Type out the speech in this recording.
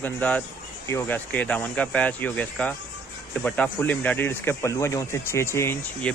गंदा। ये हो गया इसके दामन का पैच, ये हो गया इसका दुपट्टा फुल एम्ब्रॉयडरी। इसके पल्लू हैं जो से 6-6 इंच, ये।